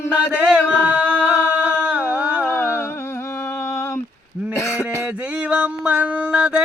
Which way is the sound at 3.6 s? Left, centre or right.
Left.